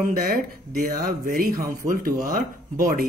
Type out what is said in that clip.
That they are very harmful to our body.